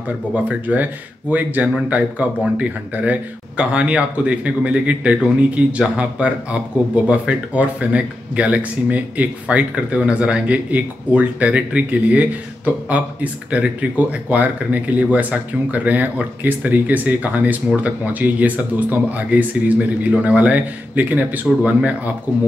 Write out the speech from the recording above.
पर Boba Fett जो है वो एक जेन्युइन टाइप का बाउंटी हंटर है। कहानी आपको देखने को मिलेगी टेटोनी की, जहां पर आपको बोबा फेट और फेनेक गैलेक्सी में एक फाइट करते हुए नजर आएंगे एक ओल्ड टेरिटरी के लिए। तो अब इस टेरिटरी को एक्वायर करने के लिए वो ऐसा क्यों कर रहे हैं और किस तरीके से कहानी इस मोड़ तक पहुंची है, ये सब दोस्तों अब आगे इस सीरीज में रिवील होने वाला है। लेकिन एपिसोड 1 में आपको